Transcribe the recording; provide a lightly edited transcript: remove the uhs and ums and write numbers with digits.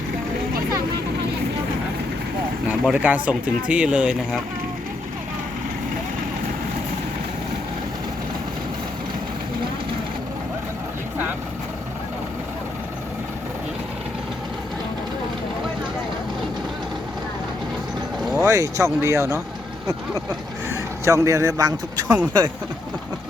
ที่สั่งมากะเพราอย่างเดียวค่ะ นะบริการส่งถึงที่เลยนะครับ ไม่มีไข่ดาวไม่ได้สั่งไข่ดาว โอ้ย ช่องเดียวเนาะ ช่องเดียวเนี่ยบังทุกช่องเลย